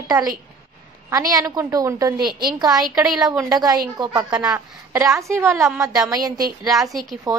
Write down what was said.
పెట్టాలి అని అనుకుంటూ ఉంటుంది. ఇంకా ఇక్కడ ఇలా ఉండగా ఇంకో పక్కన రాశి వాళ్ళ అమ్మ దమయంతి రాశికి ఫోన్.